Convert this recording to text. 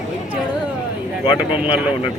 కోటబొమ్మాల్లో ఉన్నటువంటి.